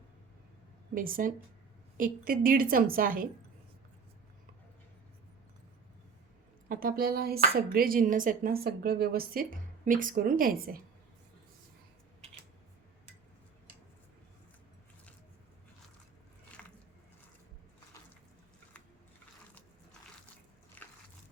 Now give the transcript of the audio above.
बेसन 1 ते 1.5 चमचा आहे. आता आपल्याला हे सगळे जिन्नस आहेत ना, सगळं व्यवस्थित मिक्स करून घ्यायचं आहे.